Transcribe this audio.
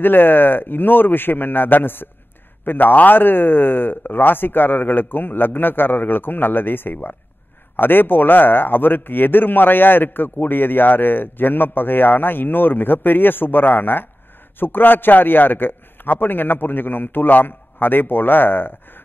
இதில் இன்னொரு விஷயம் என்ன, தனுசு. இப்போ இந்த 6 ராசிக்காரர்களுக்கும் லக்னக்காரர்களுக்கும் நல்லதே செய்வார். அதே போல் அவருக்கு எதிர்மறையாக இருக்கக்கூடியது யார்? ஜென்ம பகையான இன்னொரு மிகப்பெரிய சுபரான சுக்கராச்சாரியாருக்கு. அப்போ நீங்கள் என்ன புரிஞ்சுக்கணும், துலாம் அதே போல்